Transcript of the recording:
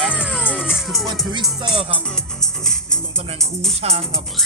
Super Twister ครับ ตรงตำแหน่งหูช้างครับ